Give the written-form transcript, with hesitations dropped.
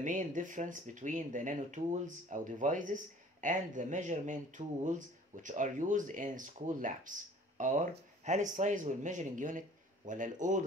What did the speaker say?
Main difference between the nanotools أو devices and the measurement tools which are used in school labs are: هل ال size وال measuring unit ولا ال odor؟